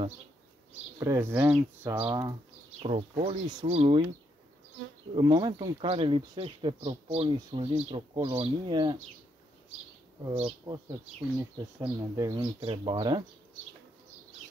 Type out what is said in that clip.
Prezența propolisului. În momentul în care lipsește propolisul dintr-o colonie, poți să-ți pui niște semne de întrebare.